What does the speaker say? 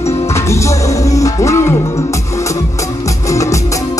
DJ.